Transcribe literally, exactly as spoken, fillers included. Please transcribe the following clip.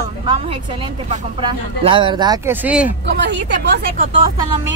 Vamos excelente para comprar. La verdad que sí. Como dijiste vos, Eco, todo está en la mesa.